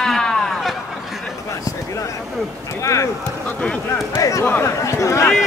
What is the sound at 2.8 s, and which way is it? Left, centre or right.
Speech, left.